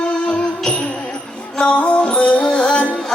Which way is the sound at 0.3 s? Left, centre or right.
Left.